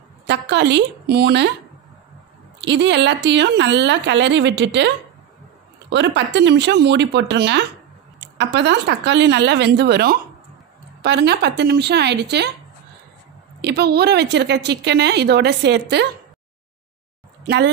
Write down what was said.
தக்காளி 3. இது எல்லாத்தையும் நல்லா கிளறி விட்டுட்டு ஒரு 10 நிமிஷம் மூடி போட்டுருங்க. அப்போ தான் தக்காளி நல்லா வெந்து வரும். பாருங்கள், 10 நிமிஷம் ஆயிடுச்சு. இப்போ ஊற வச்சுருக்க சிக்கனை இதோட சேர்த்து நல்லா